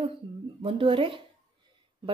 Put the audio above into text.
1.5.